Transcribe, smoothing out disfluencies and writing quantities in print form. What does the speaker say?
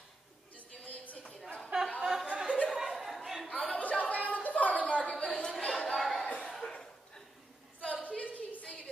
Just give me a ticket. I don't know what y'all found at the farmer's market, but it looked good. All right. So the kids keep singing.